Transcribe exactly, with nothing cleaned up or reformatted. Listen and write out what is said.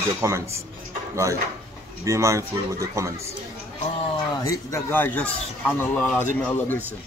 The comments, like, be mindful with the comments. Ah, he, that guy just, subhanallah, azim, Allah bless him.